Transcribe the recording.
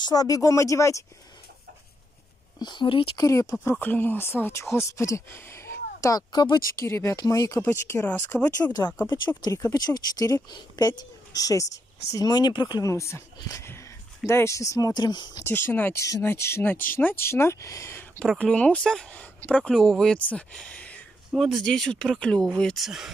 Шла бегом одевать. Редька репа проклюнула, слава господи. Так, кабачки, ребят, мои кабачки. Раз, кабачок, два, кабачок, три, кабачок, четыре, пять, шесть. Седьмой не проклюнулся. Дальше смотрим. Тишина, тишина, тишина, тишина, тишина. Проклюнулся, проклевывается. Вот здесь вот проклевывается.